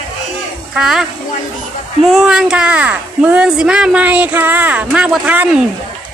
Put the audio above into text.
ค่ะ ม่วนค่ะ มื้ออื่นสิมาใหม่ค่ะ มาบ่ทัน